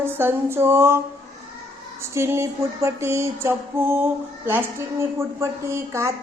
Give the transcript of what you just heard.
સંચો, સ્ટીલની ફૂટપટ્ટી, ચપ્પુ, પ્લાસ્ટિકની ફૂટપટ્ટી.